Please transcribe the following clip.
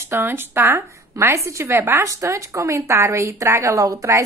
Bastante, tá? Mas se tiver bastante comentário aí, traga logo, traz.